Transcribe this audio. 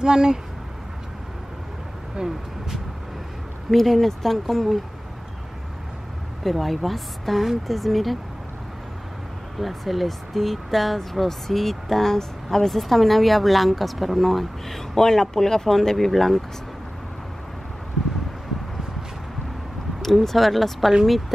Vane. Miren, están como... Pero hay bastantes, miren. Las celestitas, rositas. A veces también había blancas, pero no hay. O en la pulga fue donde vi blancas. Vamos a ver las palmitas.